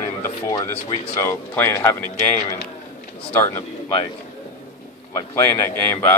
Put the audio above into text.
The four this week, so playing, having a game and starting to like playing that game, but.